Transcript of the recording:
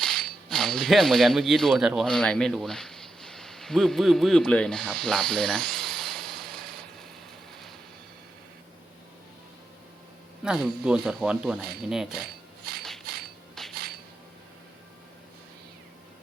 เอาเรื่องเหมือนกันเมื่อกี้โดนสะท้อนอะไรไม่รู้นะ วืบวืบวืบเลยนะครับ หลับเลยนะ น่าจะโดนสะท้อนตัวไหนไม่แน่ใจ